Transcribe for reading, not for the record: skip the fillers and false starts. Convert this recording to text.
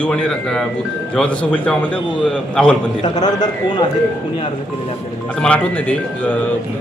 आणि जेव्हा जसं होईल तेव्हा आम्हाला ते अहवाल पण देतील. तक्रारदार कोण आहेत? कोणी अर्ज केलेला आहे आपल्याकडे? आता मला आठवत नाही ते.